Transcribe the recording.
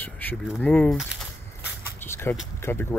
Should be removed. Just cut the grass.